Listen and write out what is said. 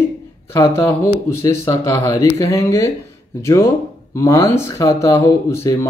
खाता हो उसे शाकाहारी कहेंगे, जो मांस खाता हो उसे।